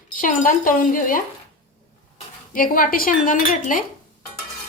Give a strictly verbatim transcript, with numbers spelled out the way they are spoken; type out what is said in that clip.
शेंगदाण तळून घेऊया. एक वाटी शेंगदाणे घेतले.